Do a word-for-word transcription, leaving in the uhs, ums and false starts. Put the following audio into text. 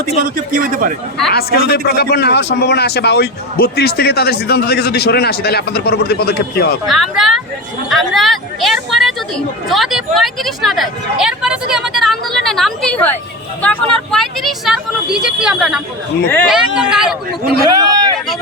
পদক্ষেপ কি হতে পারে? আজকে যদি প্রজ্ঞাপন না হওয়ার সম্ভাবনা আসে বা ওই বত্রিশ থেকে তাদের সিদ্ধান্ত থেকে যদি সরে না আসে, তাহলে আপনাদের পরবর্তী পদক্ষেপ কি হবে? আমরা আমরা এরপরে যদি যদি পঁয়ত্রিশ না দেয়, এরপরে যদি আমাদের আন্দোলনে নামতেই হয়, তখন আর পঁয়ত্রিশ আর কোনো ডিজিট নিয়ে আমরা নামবো না, একদম ডাইরেক্ট উন্মুক্ত।